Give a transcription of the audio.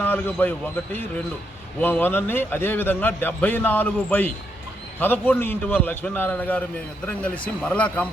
4/1 2 ఓనర్ని, అదేవిధంగా 74/11 ఇంటి వారు లక్ష్మీనారాయణ గారు, మేమిద్దరం కలిసి మరలా.